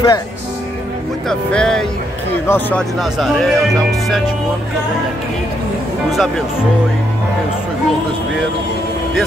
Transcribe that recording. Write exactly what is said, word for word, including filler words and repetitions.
Fé, muita fé em que Nossa Senhora de Nazaré, já é o sétimo ano que eu venho aqui, nos abençoe, abençoe o povo brasileiro, dê